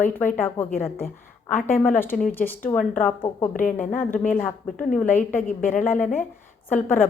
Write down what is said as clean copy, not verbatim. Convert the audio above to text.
White white ಆಗಿ ಹೋಗಿರುತ್ತೆ. ಆ ಟೈಮಲ್ಲೂ ಅಷ್ಟೇ ನೀವು ಜಸ್ಟ್ ಒಂದು ಡ್ರಾಪ್ ಕೊಬ್ಬರಿ ಎಣ್ಣೆನ ಅದ್ರ ಮೇಲೆ ಹಾಕಿಬಿಟ್ಟು ನೀವು ಲೈಟಾಗಿ ಬೆರಳಲ್ಲೇ ಸ್ವಲ್ಪ ರಬ್.